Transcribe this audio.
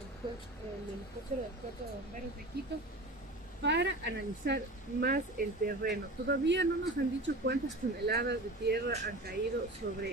El helicóptero del Cuerpo de Bomberos de Quito para analizar más el terreno. Todavía no nos han dicho cuántas toneladas de tierra han caído sobre